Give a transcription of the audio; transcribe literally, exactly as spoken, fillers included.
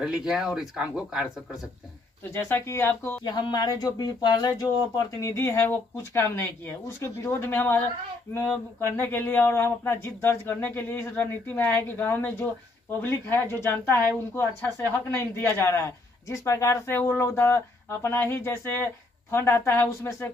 पढ़े लिखे हैं और इस काम को कार्य कर सकते हैं। तो जैसा कि आपको कि हमारे जो भी पहले जो प्रतिनिधि है वो कुछ काम नहीं किए, उसके विरोध में हम करने के लिए और हम अपना जीत दर्ज करने के लिए इस रणनीति में आए हैं कि गांव में जो पब्लिक है, जो जनता है, उनको अच्छा से हक नहीं दिया जा रहा है। जिस प्रकार से वो लोग अपना ही जैसे फंड आता है उसमें से।